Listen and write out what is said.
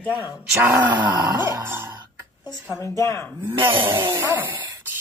Down. Chuck. Mitch is coming down. Mitch.